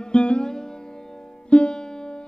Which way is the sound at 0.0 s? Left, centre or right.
Left.